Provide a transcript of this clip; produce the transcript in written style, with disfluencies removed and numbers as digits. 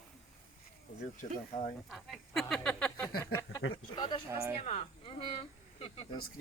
Powiedzcie tam hi. Szkoda, że was nie ma. Tęskni.